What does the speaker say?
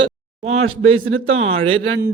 Wash ബേസിന് താഴെ രണ്ട്.